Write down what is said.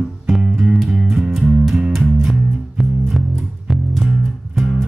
(no speech)